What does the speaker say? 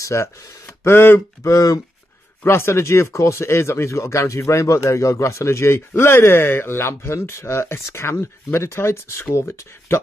Set. Boom, boom. Grass Energy, of course it is. That means we've got a guaranteed rainbow. There we go, Grass Energy. Lady Lampent, Escan, Meditite, Skwovet,